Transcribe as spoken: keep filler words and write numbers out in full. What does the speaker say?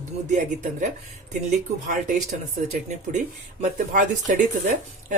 ಮುದ್ದೆ ಆಗಿತ್ತಂದ್ರೆ ತಿನ್ಲಿಕ್ಕೂ ಭಾಳ ಟೇಸ್ಟ್ ಅನಿಸ್ತದೆ ಚಟ್ನಿ ಪುಡಿ, ಮತ್ತು ಭಾಳ ದಿವ್ಸ ತಡೀತದೆ.